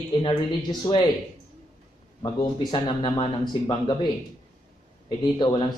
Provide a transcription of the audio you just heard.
In a religious way. Mag-uumpisa na naman ang simbang gabi. Eh dito, walang